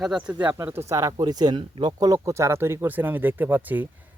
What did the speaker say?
দেখা যাচ্ছে যে আপনারা তো চারা করেছেন, লক্ষ লক্ষ চারা তৈরি করছেন আমি দেখতে পাচ্ছি।